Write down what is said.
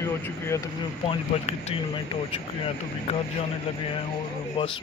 हो चुकी है, तकरीबन 5:03 हो चुके हैं। तो अभी घर जाने लगे हैं और बस।